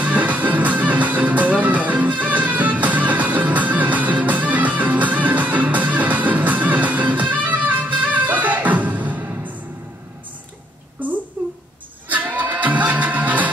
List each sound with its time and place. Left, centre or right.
0.0 s music: right
9.1 s music: right
11.4 s a sound: right
12.1 s music: right